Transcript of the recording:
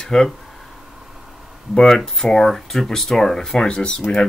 GitHub, but for Triplestore. Like for instance, we have